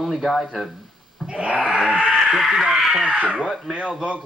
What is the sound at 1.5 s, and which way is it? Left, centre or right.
Speech, right.